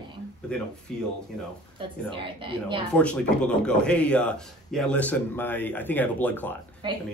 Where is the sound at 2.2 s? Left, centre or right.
Centre.